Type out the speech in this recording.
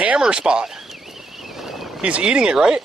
Hammer spot. He's eating it, right?